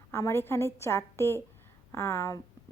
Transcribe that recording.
আমার এখানে চারটে।